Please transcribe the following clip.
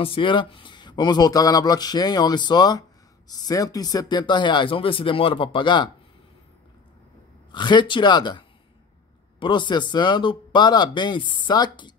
Financeira. Vamos voltar lá na blockchain, olha só, R$ 170. Vamos ver se demora para pagar. Retirada. Processando. Parabéns, saque.